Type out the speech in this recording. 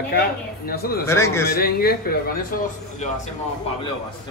Acá nosotros hacemos merengues, pero con esos lo hacemos pavlovas.